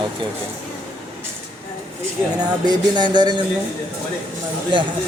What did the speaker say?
Okay okay. അങ്ങനെ ആ baby നയൻതാരയിൽ നിന്നും അല്ലേ?